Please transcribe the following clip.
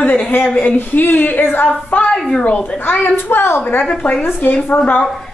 Than him, and he is a 5-year-old, and I am 12, and I've been playing this game for about